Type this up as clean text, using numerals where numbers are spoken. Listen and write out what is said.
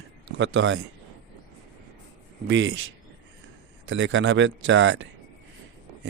কত হয়? 20। তাহলে এখানে হবে 4।